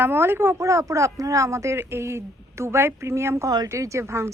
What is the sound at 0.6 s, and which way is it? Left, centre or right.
A woman's voice, right.